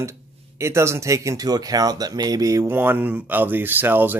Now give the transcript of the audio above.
It doesn't take into account that maybe one of these cells